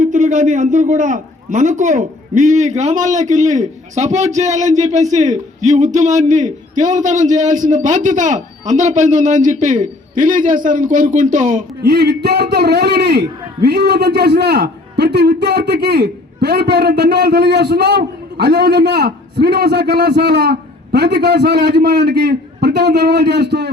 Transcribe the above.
మిత్రులు కానీ అందరూ కూడా మనకు మీ మీ గ్రామాల్లోకి వెళ్ళి సపోర్ట్ చేయాలని చెప్పేసి ఈ ఉద్యమాన్ని తీవ్రతరం చేయాల్సిన బాధ్యత అందరి పైన ఉందని చెప్పి తెలియజేస్తారని కోరుకుంటూ, ఈ విద్యార్థుల ర్యాలీని విజయవంతం చేసిన ప్రతి విద్యార్థికి పేరు పేరున ధన్యవాదాలు తెలియజేస్తున్నాం. అదేవిధంగా శ్రీనివాస కళాశాల, ప్రగతి కళాశాల యాజమాన్యానికి ప్రత్యేక ధన్యవాదాలు చేస్తూ.